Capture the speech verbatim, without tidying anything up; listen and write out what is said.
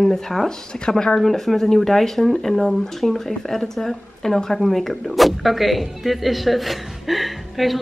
Met haast. Ik ga mijn haar doen even met een nieuwe Dyson. En dan misschien nog even editen. En dan ga ik mijn make-up doen. Oké, dit is het resultaat.